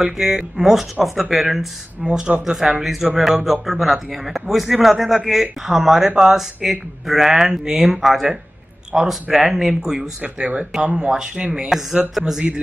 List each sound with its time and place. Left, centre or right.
0.0 s speech: centre
2.0 s speech: centre
2.8 s speech: centre
10.2 s speech: right
12.1 s speech: centre